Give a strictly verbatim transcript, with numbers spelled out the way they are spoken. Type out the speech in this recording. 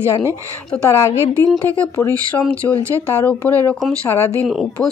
জানে। তো তার আগের দিন থেকে পরিশ্রম চলছে, তার উপরে এরকম সারাদিন উপোস।